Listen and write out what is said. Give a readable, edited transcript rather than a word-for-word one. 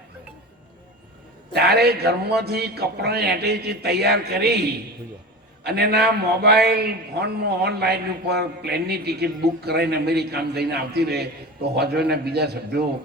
ત્યારે ઘરમાંથી કપડાની એટેચી તૈયાર કરી અને એના મોબાઈલ ફોનમાં ઓનલાઈન ઉપર પ્લેનની ટિકિટ બુક કરાવીને અમેરિકામાં જઈને આવતી રહે, તો હોજોના બીજા સભ્યો.